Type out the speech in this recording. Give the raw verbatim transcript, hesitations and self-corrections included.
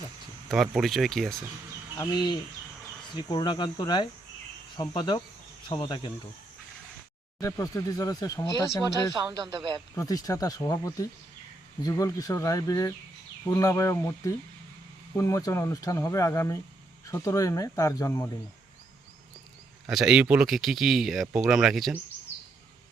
রাখছি। তোমার পরিচয় কি আছে? আমি শ্রী করুণাকান্ত রায়, সম্পাদক, সমতা কেন্দ্র। প্রস্তুতি চলেছে সমতা Here's what I কেন্দ্রের found on the web. প্রতিষ্ঠাতা সভাপতি যুগল কিশোর রায়বীরের পূর্ণাবয়ব মূর্তি উন্মোচন অনুষ্ঠান হবে আগামী সতেরোই মে, তার জন্মদিনে। আচ্ছা, এই উপলক্ষে কি কি প্রোগ্রাম রাখিছেন?